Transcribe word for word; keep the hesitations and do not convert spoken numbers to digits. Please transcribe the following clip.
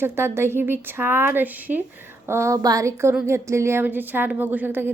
शकता दही मी छान अशी बारीक करून घेतलेली आहे, म्हणजे छान बघू शकता की.